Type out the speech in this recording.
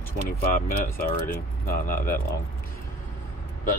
25 minutes already. No, not that long. About